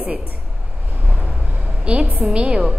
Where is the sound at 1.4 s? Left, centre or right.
Right.